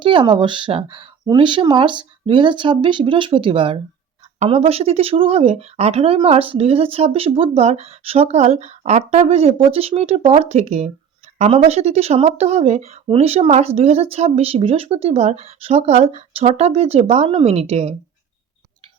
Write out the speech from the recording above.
অমাবস্যা 19শে মার্চ 2026 বৃহস্পতিবার। অমাবস্যা তিথি শুরু হবে 18ই মার্চ 2026 বুধবার সকাল 8টা বেজে 25 মিনিটের পর থেকে। অমাবস্যা তিথি সমাপ্ত হবে 19শে মার্চ 2026 বৃহস্পতিবার সকাল 6টা বেজে 52 মিনিটে।